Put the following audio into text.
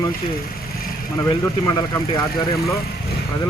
నుంచి మన వెల్దుర్తి మండల కమిటీ ఆధ్వర్యంలో ప్రజల.